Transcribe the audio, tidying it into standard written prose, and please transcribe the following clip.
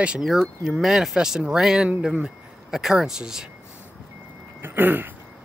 You're manifesting random occurrences.